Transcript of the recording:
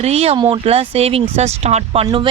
பெரிய அமௌண்ட்டில் சேவிங்ஸை ஸ்டார்ட் பண்ணுவேன்.